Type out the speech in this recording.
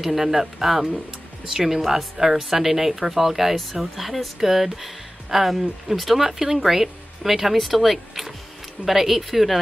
Didn't end up streaming last or Sunday night for Fall Guys, so that is good. I'm still not feeling great. My tummy's still like, but I ate food and